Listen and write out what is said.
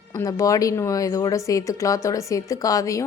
அந்த பாடி இதோட சேர்த்து கிளாத்தோடு சேர்த்து காதையும்.